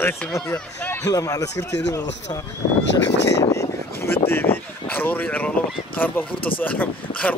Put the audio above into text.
Ilaa macal askarteedii wadataa, shacabkeedii, ummadeedii, caruur iyo ciroolaba, qaar baa buurta saaran, qaar.